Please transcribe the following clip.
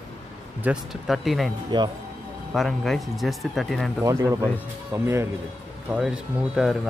Just 39. யா. பாருங்க guys, just 39. Quality கூட பாருங்க, செம்மையாக இருக்குது. குவாலிட்டி ஸ்மூத்தாக இருக்குது.